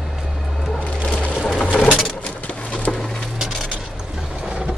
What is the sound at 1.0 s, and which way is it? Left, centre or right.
Crushing, left.